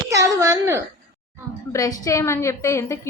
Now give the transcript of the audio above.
కాదు, 1. బ్రష్ చేయమని చెప్తే ఎంత.